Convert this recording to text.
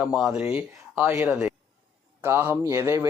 மாதிரி ஆகிறது. காகம் எதை